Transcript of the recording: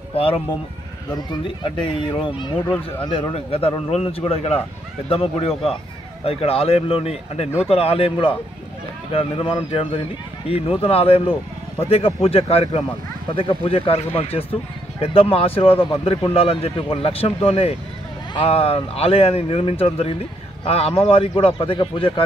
ప్రారంభం జరుగుతుంది. అంటే ఈ 3 రోజులు అంటే గత 2 రోజుల నుంచి కూడా ఇక్కడ పెద్దమ్మ గుడి ఒక ఇక్కడ ఆలయంలోని అంటే నూతన ఆలయం కూడా ఇక్కడ నిర్మాణం చేయడం జరిగింది. ఈ నూతన ఆలయంలో ప్రత్యేక పూజ కార్యక్రమాలు చేస్తూ పెద్దమ్మ ఆశీర్వాదం అందరికీ ఉండాలని చెప్పి ఒక లక్ష్యంతోనే ఆ ఆలయాన్ని నిర్మించడం జరిగింది. ఆ అమ్మవారికి కూడా ప్రత్యేక పూజ.